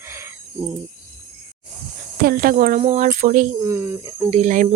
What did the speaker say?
তেলটা গরম হওয়ার পরেই দিলাম।